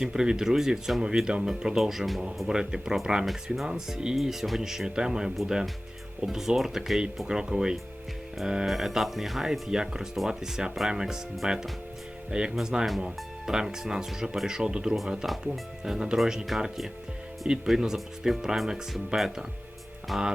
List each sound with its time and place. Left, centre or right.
0.0 s speech: centre
2.5 s speech: centre
15.3 s speech: centre